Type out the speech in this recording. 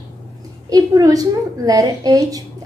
E por último, letter H.